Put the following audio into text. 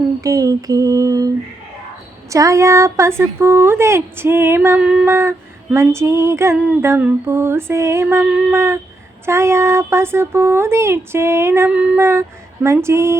ఇంటికి. ఛాయా పసుపు తెచ్చేమమ్మ, మంచి గంధం పూసేమమ్మ. ఛాయా పసుపు తెచ్చేనమ్మ, మంచి.